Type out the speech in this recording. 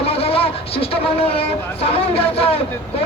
समाजाला शिष्टमंडळ सामावून घ्यायचं आहे.